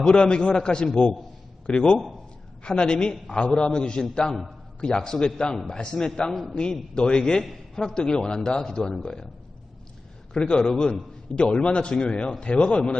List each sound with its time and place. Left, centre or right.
0.1 s a man's voice: centre
10.4 s a man's voice: centre